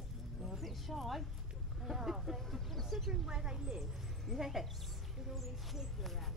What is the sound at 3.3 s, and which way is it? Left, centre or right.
Speech, right.